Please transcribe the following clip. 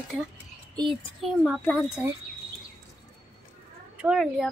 ఈ త్రీ మా ప్లాంట్స్ చూడండి.